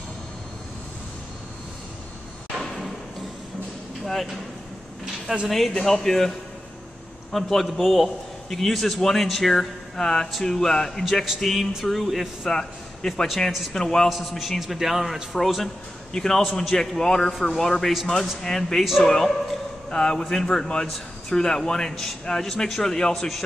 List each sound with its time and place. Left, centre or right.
2.6 s a sound: centre
4.0 s a man's voice: centre
5.5 s a man's voice: centre
7.3 s a man's voice: centre